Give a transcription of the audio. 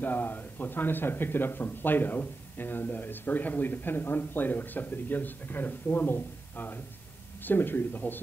Plotinus had picked it up from Plato, and is very heavily dependent on Plato, except that he gives a kind of formal symmetry to the whole